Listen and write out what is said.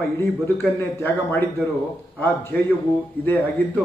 ಇಡೀ ಬದುಕನ್ನೇ ತ್ಯಾಗ ಮಾಡಿದ್ದರು. ಆ ಧ್ಯೇಯವೂ ಇದೇ ಆಗಿದ್ದು.